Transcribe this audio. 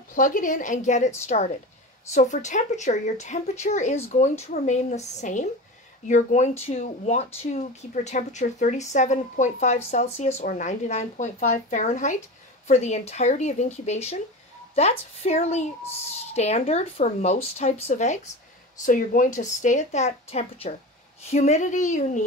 Plug it in and get it started. So for temperature, your temperature is going to remain the same. You're going to want to keep your temperature 37.5 Celsius or 99.5 Fahrenheit for the entirety of incubation. That's fairly standard for most types of eggs. So you're going to stay at that temperature. Humidity, you need.